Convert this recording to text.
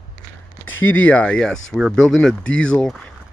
TDI, yes, we are building a diesel.